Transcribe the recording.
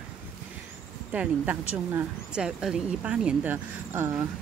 带领大众呢，在2018年的。